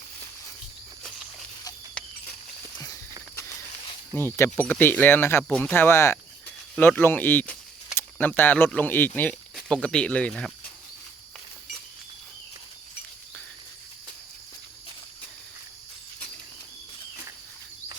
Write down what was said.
นี่จะปกติแล้วนะครับผมถ้าว่า ลดลงอีก น้ำตาลดลงอีกนี่ปกติเลยนะครับ